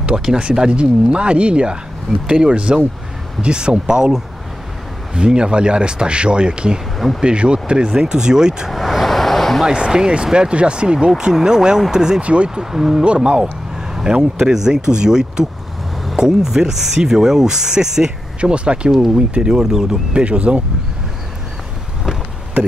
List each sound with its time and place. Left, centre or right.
0.0 s speech: centre
8.7 s vehicle: centre
9.7 s speech: centre
12.2 s speech: right
12.4 s speech: centre
13.0 s speech: right
14.4 s speech: centre
18.4 s speech: right
19.5 s speech: centre
20.1 s speech: right